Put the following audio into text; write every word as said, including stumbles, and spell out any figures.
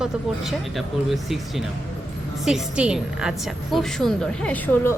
কত পড়ছে? এটা পড়বে সিক্সটিন আপু। সিক্সটিন, আচ্ছা, খুব সুন্দর। হ্যাঁ, ষোলো।